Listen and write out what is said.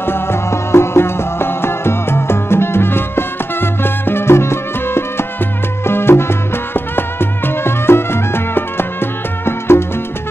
(no speech)